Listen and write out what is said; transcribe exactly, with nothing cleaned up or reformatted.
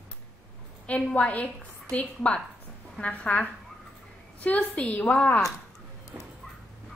เอ็น วาย เอ็กซ์ Stick Blush นะคะ ชื่อสีว่า